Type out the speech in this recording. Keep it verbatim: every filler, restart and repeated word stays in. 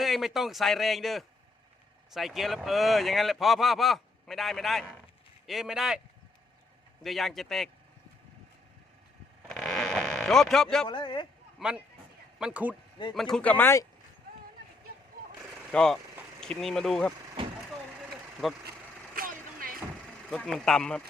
เองไม่ต้องใส่แรงเด้อ ใส่เกียร์แล้วเอออย่างนั้นแหละพอพอพอไม่ได้ไม่ได้ เอ๊ะไม่ได้ เดี๋ยวยางจะแตก จบจบจบ พอแล้วเอ๊ะ มัน มันขุดมันขุดกับไม้ ก็คลิปนี้มาดูครับ รถ โซ่อยู่ตรงไหน รถมันต่ำครับ